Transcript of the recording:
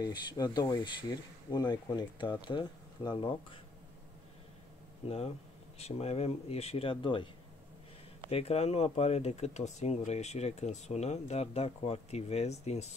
Două ieșiri, una e conectată la loc, da? Și mai avem ieșirea 2. Pe ecran nu apare decât o singură ieșire când sună, dar dacă o activez din